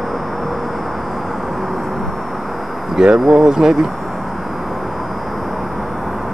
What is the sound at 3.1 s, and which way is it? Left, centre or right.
Speech, centre.